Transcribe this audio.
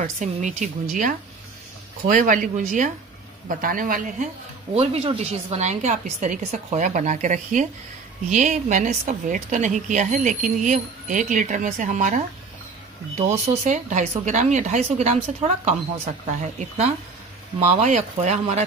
से मीठी गुंजिया, खोए वाली गुंजिया बताने वाले हैं। और भी जो डिशेस बनाएंगे आप इस तरीके से खोया बना के रखिए। ये मैंने इसका वेट तो नहीं किया है, लेकिन ये 1 लीटर में से हमारा 200 से 250 ग्राम या 250 ग्राम से थोड़ा कम हो सकता है, इतना मावा या खोया हमारा।